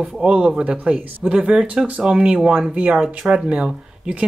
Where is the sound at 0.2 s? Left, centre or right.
Right.